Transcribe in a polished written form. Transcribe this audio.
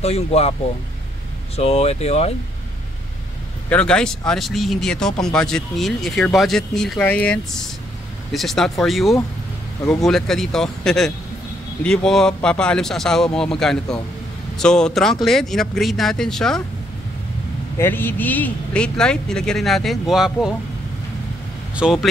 Ito yung gwapo. So, ito yun. Pero guys, honestly, hindi ito pang budget meal. If you're budget meal clients, this is not for you. Magugulat ka dito. Hindi po papaalam sa asawa mo magkano to. So, trunk lid, in-upgrade natin siya. LED, plate light, nilagyan rin natin. Guwapo. So,